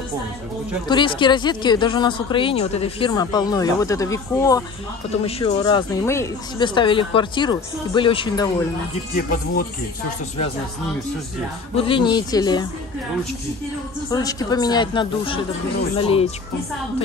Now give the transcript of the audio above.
Полностью. Турецкие розетки, даже у нас в Украине, вот эта фирма полно. И вот это Вико, потом еще разные. Мы себе ставили в квартиру и были очень довольны. Гибкие подводки, все, что связано с ними, все здесь. Удлинители. Ручки. Ручки поменять на душе, допустим, на леечку.